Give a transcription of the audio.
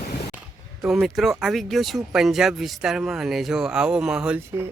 તો મિત્રો, આવી ગયો છું પંજાબ વિસ્તારમાં અને જો આવો માહોલ છે.